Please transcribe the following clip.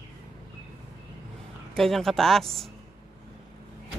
Ganyang kataas.